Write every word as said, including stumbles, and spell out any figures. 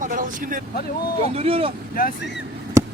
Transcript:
Ben alışkın değilim. Hadi o. Gönderiyorum. Gelsin.